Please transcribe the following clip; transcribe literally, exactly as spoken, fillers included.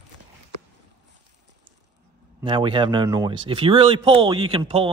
Now we have no noise. If you really pull, you can pull.